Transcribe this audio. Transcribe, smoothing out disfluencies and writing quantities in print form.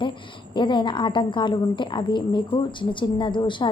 ఏదైనా ఆటంకాలు ఉంటే అవి మీకు చిన్న చిన్న దోషాలు.